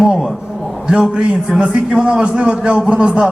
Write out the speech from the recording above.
Мова для українців, наскільки вона важлива для обороноздатності.